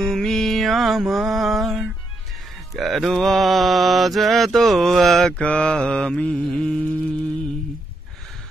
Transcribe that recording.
তুমি আমার, কেন আজ এত একা আমি?